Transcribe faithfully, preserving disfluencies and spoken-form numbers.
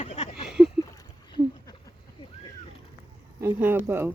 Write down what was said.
Ang haba oh.